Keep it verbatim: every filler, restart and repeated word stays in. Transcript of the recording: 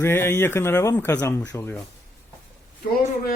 Buraya en yakın araba mı kazanmış oluyor? Doğru oraya.